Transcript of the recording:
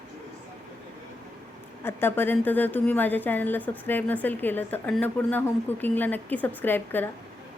आत्तापर्यंत जर तुम्ही माझ्या चॅनलला सबस्क्राईब नसेल केलं तर अन्नपूर्णा होम कुकिंगला नक्की सबस्क्राईब करा.